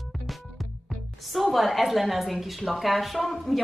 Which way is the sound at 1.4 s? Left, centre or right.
Centre.